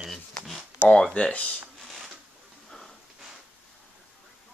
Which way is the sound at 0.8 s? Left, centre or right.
Left.